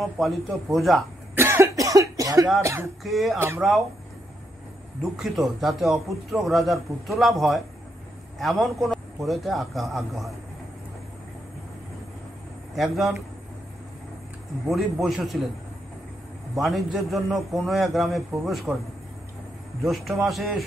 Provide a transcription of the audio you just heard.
পালিত প্রজা, রাজার দুঃখে আমরাও দুঃখিত, যাতে অপুত্রক রাজার পুত্রলাভ হয় এমন কোন করেতে আজ্ঞা হয়। একজন গরিব বৈশ্য ছিলেন, বাণিজ্যের জন্য কোনো এক গ্রামে প্রবেশ করেন। জ্যৈষ্ঠ মাসে।